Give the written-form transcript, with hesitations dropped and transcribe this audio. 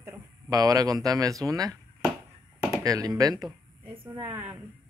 Va, ahora contame, es una. El invento. Es una.